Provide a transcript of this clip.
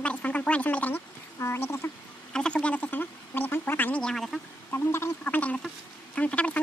बार इस फोन को हम पूरा डिसअसेंबल करेंगे। और देखिए दोस्तों, अभी सब सूख गया दोस्तों इसके अंदर, बट ये फोन पूरा पानी में गिरा हुआ दोस्तों। तो अभी हम क्या करेंगे, इसको ओपन करेंगे दोस्तों। तो हम फटाफट।